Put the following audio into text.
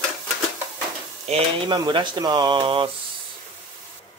今蒸らしてます。